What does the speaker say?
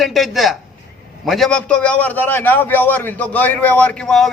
Percentage द्या, म्हणजे मग तो व्यवहार जरा आहे ना व्यवहार होईल. तो गैरव्यवहार किंवा.